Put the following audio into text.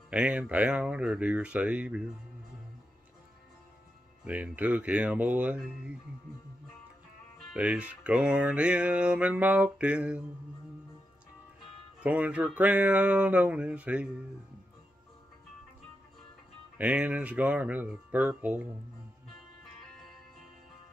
And found our dear Savior, then took him away. They scorned him and mocked him. Thorns were crowned on his head, and his garment of purple.